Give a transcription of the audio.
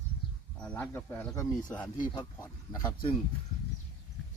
ร้านกาแฟแล้วก็มีสถานที่พักผ่อนนะครับ ซึ่ง